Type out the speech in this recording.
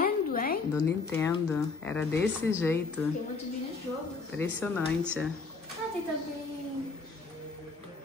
Hein? Do Nintendo. Era desse jeito. Tem muito videojogo. Impressionante. Ah, tem também.